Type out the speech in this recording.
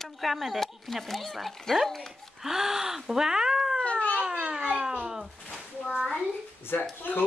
From Grandma that you can open as well. Look. Wow. One. Is that cool?